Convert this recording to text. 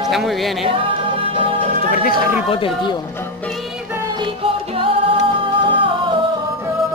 Está muy bien, ¿eh? Esto parece Harry Potter, tío.